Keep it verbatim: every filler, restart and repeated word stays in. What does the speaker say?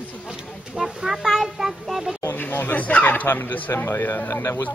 Der Papa ist das, der More or less the same time in December, yeah. And then there was.